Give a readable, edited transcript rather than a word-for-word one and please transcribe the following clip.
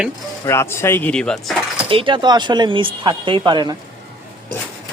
রাজশাহী গিরিবাজ, এইটা তো আসলে মিস থাকতেই পারে না।